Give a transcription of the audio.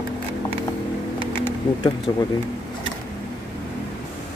Mudah copotnya.